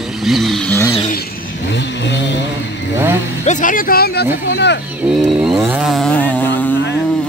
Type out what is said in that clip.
Ist rangekommen, der ist da vorne!